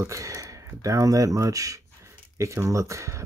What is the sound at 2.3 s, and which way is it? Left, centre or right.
Speech, right.